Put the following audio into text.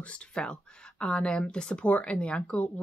Fell, and the support in the ankle.